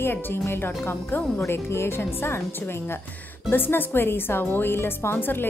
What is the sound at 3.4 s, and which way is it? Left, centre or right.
A woman's voice, left.